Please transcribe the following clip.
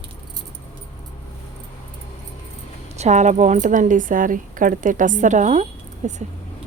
చాలా బాగుంటుందండి ఈ శారీ కడితే. టస్సరా?